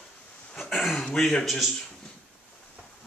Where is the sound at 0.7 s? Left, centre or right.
Centre.